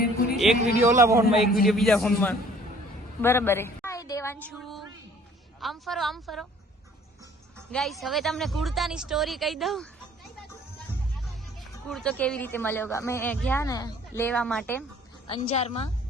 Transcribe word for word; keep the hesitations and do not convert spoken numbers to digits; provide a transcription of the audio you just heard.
એક વિડીયો ઓલા ફોનમાં, એક વિડીયો બીજા ફોનમાં. બરાબર. હાય દેવાંશુ, આમ ફરો, આમ ફરો. ગાઈસ, હવે તમને કુર્તાની સ્ટોરી કહી દઉં. કુર્તો કેવી રીતે મળ્યો. અમે ગયા ને લેવા માટે અંજારમાં.